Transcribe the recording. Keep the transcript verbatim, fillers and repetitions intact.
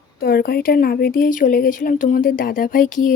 তরকারিটা নামিয়ে দিয়েই চলে গেছিলাম তোমাদের দাদাভাই কী।